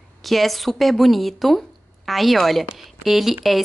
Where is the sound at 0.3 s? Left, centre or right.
Centre.